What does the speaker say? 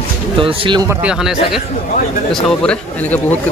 তো শ্বিলং পাৰ্টি অহা নাই চাগে, তো চাব পাৰে এনেকৈ বহুত।